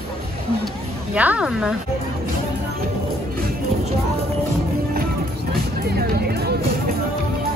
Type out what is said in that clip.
Yum!